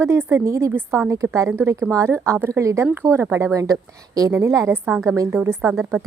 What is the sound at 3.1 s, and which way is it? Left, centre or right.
Speech, right.